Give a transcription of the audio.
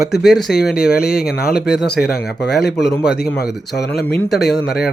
10 பேர் செய்ய வேண்டிய வேலையை இங்கே 4 பேர் தான் செய்கிறாங்க. அப்போ வேலைப்பளு ரொம்ப அதிகமாகுது. ஸோ அதனால் மின்தடை வந்து நிறைய.